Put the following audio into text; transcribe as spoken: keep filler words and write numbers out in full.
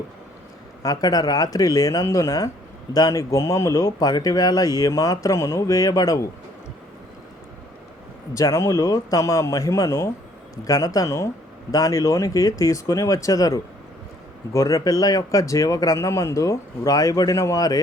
అక్కడ రాత్రి లేనందున దాని గుమ్మములు పగటివేళ ఏమాత్రమును వేయబడవు. జనములు తమ మహిమను ఘనతను దానిలోనికి తీసుకుని వచ్చెదరు. గొర్రెపిల్ల యొక్క జీవగ్రంథమందు వ్రాయబడిన వారే.